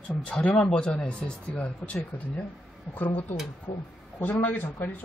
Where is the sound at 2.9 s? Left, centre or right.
Left.